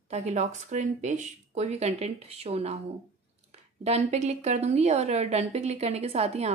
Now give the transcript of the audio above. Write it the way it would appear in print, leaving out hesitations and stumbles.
ताकि lock screen पे कोई भी कंटेंट शो ना हो। डन पे क्लिक कर दूंगी और डन पे क्लिक करने के साथ ही यहाँ।